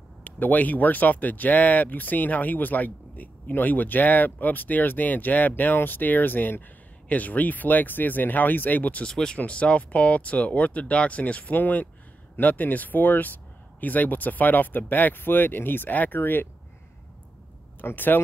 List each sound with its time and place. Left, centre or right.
0.2 s speech: left
9.0 s speech: centre; by 16.4 s left
17.8 s speech: left